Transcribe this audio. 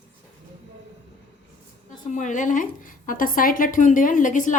असं मळलेलं आहे. आता साईडला ठेवून देऊया आणि लगेच.